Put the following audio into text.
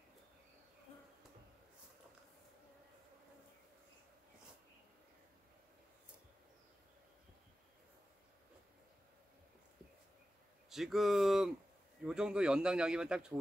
지금 요 정도 연당량이면 딱 좋.